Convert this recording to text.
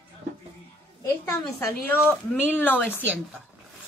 Esta me salió 1900.